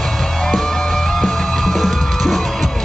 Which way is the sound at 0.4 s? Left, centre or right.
Centre.